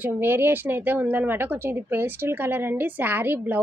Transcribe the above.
Variation అయితే ఉందన్నమాట. కొంచెం ఇది పేస్టల్ కలర్ అండి. శారీ.